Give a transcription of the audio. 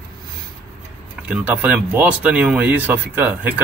Que não tá fazendo bosta nenhuma aí, só fica reclamando.